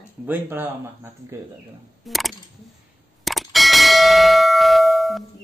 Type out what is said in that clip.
ᱵᱟᱹᱧ ᱯᱟᱲᱦᱟᱣᱟ, ᱢᱟ ᱱᱟᱛᱮᱧ ᱠᱚᱭᱚᱜ ᱠᱟᱜ ᱠᱟᱱᱟ᱾